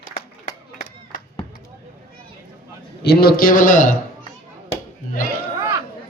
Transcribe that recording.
ಇನ್ನು ಕೇವಲ.